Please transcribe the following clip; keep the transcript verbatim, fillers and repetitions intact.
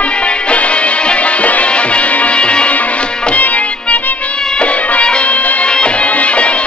(no speech)